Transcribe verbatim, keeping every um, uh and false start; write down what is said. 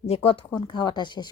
যে কতক্ষণ খাওয়াটা শেষ।